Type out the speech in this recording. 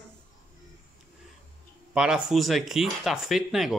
Parafuso aqui, tá feito o negócio.